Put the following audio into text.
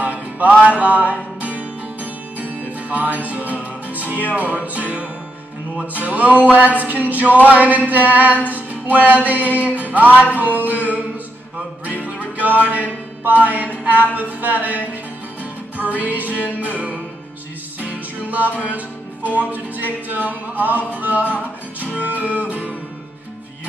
Goodbye line. It finds a tear or two, and what silhouettes can join and dance where the Eiffel looms, or briefly regarded by an apathetic Parisian moon. She's seen true lovers conform to dictum of the truth.